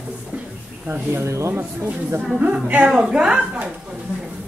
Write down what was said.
Pazi, ali lomac služi za kuhinju? Evo ga.